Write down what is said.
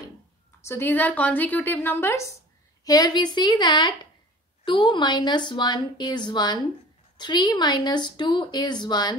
So these are consecutive numbers. Here we see that 2 minus 1 is 1, 3 minus 2 is 1.